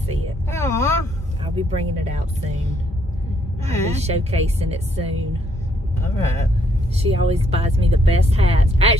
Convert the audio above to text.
See it. Aww. I'll be bringing it out soon. I'll be showcasing it soon. All right. She always buys me the best hats.